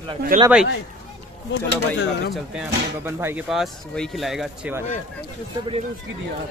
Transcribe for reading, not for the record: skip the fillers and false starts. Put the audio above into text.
चला भाई, चलो भाई वापस चलते हैं अपने बबन भाई के पास, वही खिलाएगा अच्छे वाले। उससे बढ़िया तो उसकी दिया।